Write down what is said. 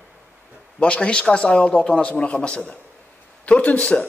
Boshqa hech qaysi ayolning ota-onasi bunaqa emas edi. To'rtinchisi.